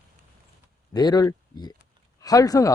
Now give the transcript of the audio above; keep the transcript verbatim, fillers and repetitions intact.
뇌를 활성화.